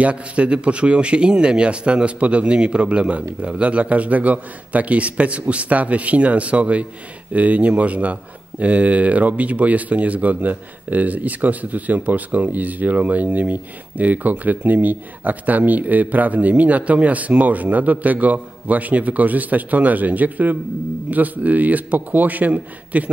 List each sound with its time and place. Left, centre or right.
0.0 s speech: right